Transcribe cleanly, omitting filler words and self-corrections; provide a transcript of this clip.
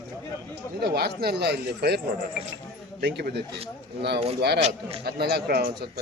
ಇಲ್ಲ, ವಾಸನೆ ಎಲ್ಲ ಇಲ್ಲಿ ಫೈರ್ ನೋಡ್ರಿ, ಬೆಂಕಿ ಬಿದ್ದೈತಿ. ನಾ ಒಂದು ವಾರ ಆಯ್ತು. ಅದನ್ನೆಲ್ಲ ಒಂದು ಸ್ವಲ್ಪ.